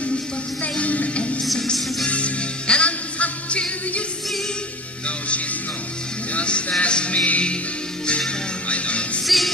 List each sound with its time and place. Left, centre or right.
0.7 s music: left
1.4 s music: centre
2.0 s music: left
6.3 s music: left
8.6 s music: left
9.2 s music: centre